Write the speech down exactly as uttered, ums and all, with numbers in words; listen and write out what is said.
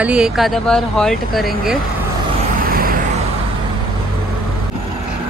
खाली एक आधा बार हॉल्ट करेंगे।